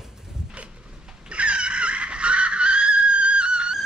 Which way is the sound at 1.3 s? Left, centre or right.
Centre.